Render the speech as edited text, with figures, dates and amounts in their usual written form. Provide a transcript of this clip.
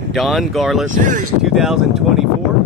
Don Garlits 2024.